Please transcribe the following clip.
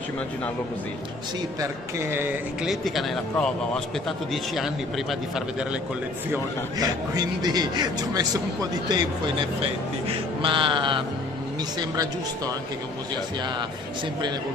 Immaginarlo così. Sì, perché eclettica nella prova, ho aspettato 10 anni prima di far vedere le collezioni, quindi ci ho messo un po' di tempo in effetti, ma mi sembra giusto anche che un museo sia sempre in evoluzione.